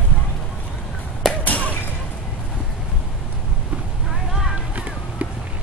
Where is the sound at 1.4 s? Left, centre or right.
Left.